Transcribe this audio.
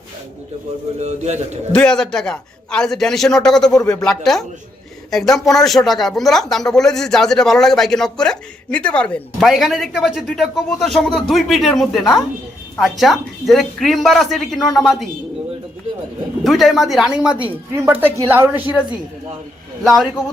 দুটো পড়বে হলো 2000 টাকা। 2000 টাকা। আর যে ড্যানিশের নটটা কত পড়বে, ব্ল্যাকটা? একদম 1500 টাকা। বন্ধুরা, দামটা বলে দিচ্ছি, যা যেটা ভালো লাগে বাইকে নক করে নিতে পারবেন। ভাই, এখানে দেখতে পাচ্ছি দুইটা কবুতর সম্ভবত দুই পিঠের মধ্যে না? আচ্ছা, যেটা ক্রিম বার আছে, এটা কি নর না মাদি? এটা দুটোই মাদি ভাই। দুইটাই মাদি, রানিং মাদি। ক্রিম বারটা কি লাহোরি না সিরাজি? লাহোরি কবুতর।